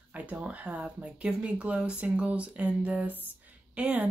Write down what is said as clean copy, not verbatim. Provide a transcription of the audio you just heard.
I don't have my Give Me Glow singles in this, and